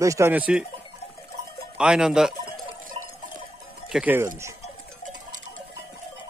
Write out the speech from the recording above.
5 tanesi aynı anda kekeye vermiş.